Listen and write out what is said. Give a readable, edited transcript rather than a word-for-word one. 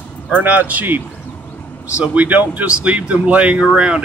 are not cheap, so we don't just leave them laying around.